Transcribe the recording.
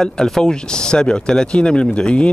الفوج 37 من المدعوين.